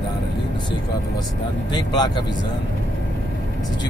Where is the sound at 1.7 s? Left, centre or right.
Centre.